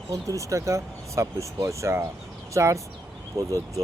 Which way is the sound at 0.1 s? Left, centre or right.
Right.